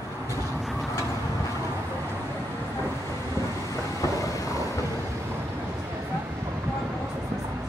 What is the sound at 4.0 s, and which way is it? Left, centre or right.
Vehicle, left.